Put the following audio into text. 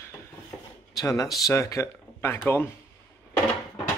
Turn that circuit back on.